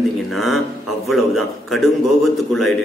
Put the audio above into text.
இருந்தீங்கன்னா அவ்வளவுதான், கடும் கோபத்துக்குள்ளாயிடுவீங்க.